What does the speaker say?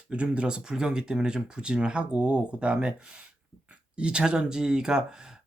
요즘 들어서 불경기 때문에 좀 부진을 하고, 그 다음에 2차 전지가